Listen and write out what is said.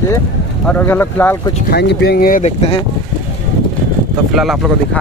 और अभी हम लोग फिलहाल कुछ खाएंगे पियेंगे, देखते हैं। तो फिलहाल आप लोग को दिखा।